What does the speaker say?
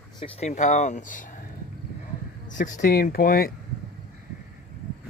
16 pounds. 16.